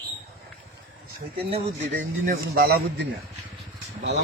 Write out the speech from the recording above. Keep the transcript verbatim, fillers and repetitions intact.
চৈতন্য বুদ্ধি, এটা ইঞ্জিনিয়ার কোনো বালা বুদ্ধি না। বালা।